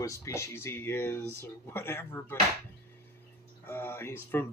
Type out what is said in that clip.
What species he is or whatever, but he's from